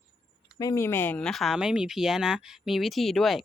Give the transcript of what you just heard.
ไม่มีแมงนะคะ ไม่มีเพลี้ยนะ มีวิธีด้วย